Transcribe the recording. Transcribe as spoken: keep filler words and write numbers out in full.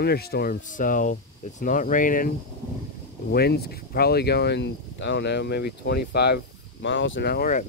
Thunderstorm cell. It's not raining. Wind's probably going, I don't know, maybe twenty-five miles an hour at